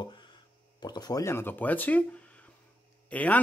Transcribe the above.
πορτοφόλια, να το πω έτσι. Εάν